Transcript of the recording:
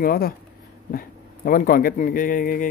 Nó thôi. Này, nó vẫn còn cái.